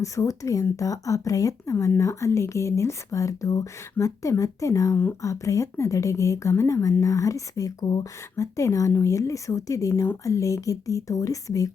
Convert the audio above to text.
ಸೋತ್ವಿ ಅಂತ ಆ ಪ್ರಯತ್ನವನ್ನು ಅಲ್ಲಿಗೆ ನಿಲ್ಲಿಸಬಾರ್ದು. ಮತ್ತೆ ಮತ್ತೆ ನಾವು ಆ ಪ್ರಯತ್ನದೆಡೆಗೆ ಗಮನವನ್ನು ಹರಿಸಬೇಕು. ಮತ್ತು ನಾನು ಎಲ್ಲಿ ಸೋತಿದ್ದೀನೋ ಅಲ್ಲೇ ಗೆದ್ದು ತೋರಿಸಬೇಕು.